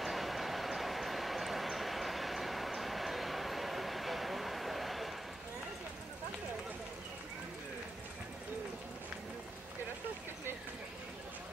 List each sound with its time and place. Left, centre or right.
0.0 s train: centre